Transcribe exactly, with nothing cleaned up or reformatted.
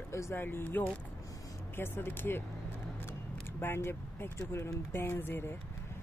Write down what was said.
Özelliği yok. Piyasadaki bence pek çok ürünün benzeri.